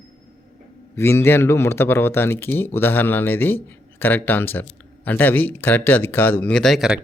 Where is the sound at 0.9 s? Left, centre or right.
Centre.